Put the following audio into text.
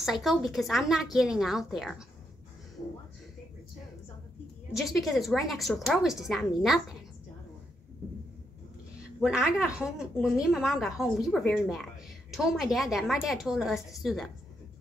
Psycho, because I'm not getting out there. Just because it's right next to Kroger's does not mean nothing. When I got home, when me and my mom got home, we were very mad. Told my dad that. My dad told us to sue them.